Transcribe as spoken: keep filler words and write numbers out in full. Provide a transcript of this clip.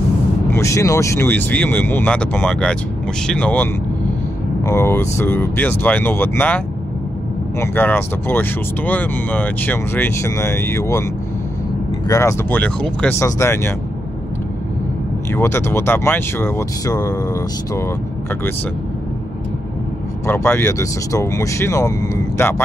Мужчина очень уязвим, ему надо помогать. Мужчина, он без двойного дна, он гораздо проще устроен, чем женщина, и он гораздо более хрупкое создание. И вот это вот обманчивое, вот все, что, как говорится, проповедуется, что мужчина, он, да,